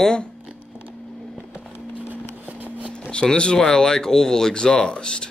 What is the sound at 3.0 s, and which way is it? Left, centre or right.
Speech, left.